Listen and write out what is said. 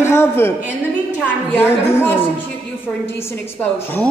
Have it. In the meantime, we are going to prosecute you for indecent exposure.